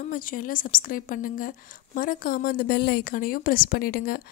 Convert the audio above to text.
நம்ம சேனலை சப்ஸ்கிரைப் பண்ணுங்கள். மறக்காமல் அந்த பெல் ஐக்கானையும் ப்ரெஸ் பண்ணிவிடுங்க.